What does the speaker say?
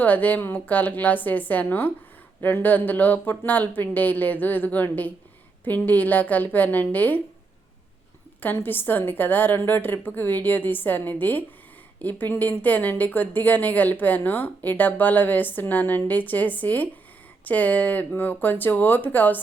అదే ముక్కాలు గ్లాస్ వేసాను. రెండు అందులో పుట్నాల పిండి వేయలేదు. ఇదిగోండి పిండి ఇలా కలిపానండి, కనిపిస్తోంది కదా. రెండో ట్రిప్కి వీడియో తీశాను ఇది. ఈ పిండి ఇంతేనండి, కొద్దిగానే కలిపాను. ఈ డబ్బాలో వేస్తున్నానండి. చేసి కొంచెం ఓపిక అవసరం.